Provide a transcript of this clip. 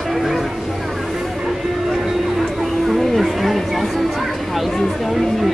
Look at this, there's all sorts of houses down here.